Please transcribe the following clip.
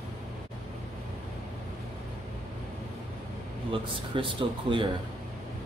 Looks crystal clear.